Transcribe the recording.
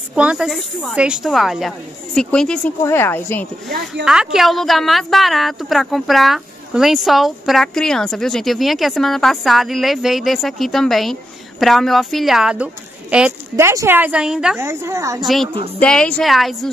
Quantas? 6 toalhas. R$ 55, gente. Aqui é o lugar mais barato pra comprar lençol pra criança, viu, gente? Eu vim aqui a semana passada e levei desse aqui também pra o meu afilhado. É R$ 10 ainda? R$ 10. Gente, R$ 10.